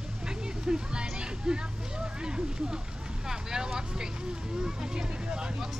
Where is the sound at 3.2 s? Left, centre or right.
Centre.